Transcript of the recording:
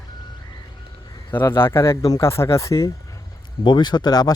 যারা ঢাকার একদম কাছাকাছি ভবিষ্যতের আবাস।